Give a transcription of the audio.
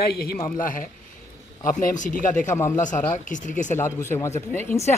यही मामला है। आपने एमसीडी का देखा मामला सारा, किस तरीके से लात घुसे वहाँ से इनसे।